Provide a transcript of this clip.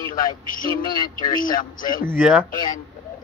Like cement or something. Yeah. And